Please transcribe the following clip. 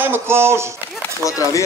Laima Klauža. Otrā vieta.